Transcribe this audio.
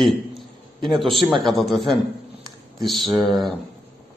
Είναι το σήμα κατατεθέν της.